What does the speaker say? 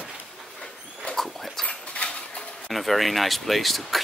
Cool hat. And a very nice place to